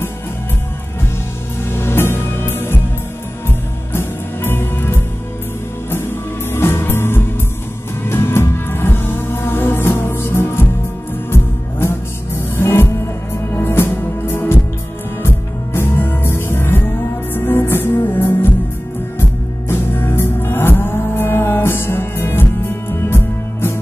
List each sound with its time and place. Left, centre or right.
1.7 s music: left
3.9 s music: left
12.4 s music: left
19.7 s music: left